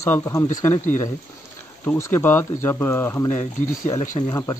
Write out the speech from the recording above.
साल तो हम डिस्कनेक्ट ही रहे। तो उसके बाद जब हमने डीडीसी इलेक्शन यहाँ पर।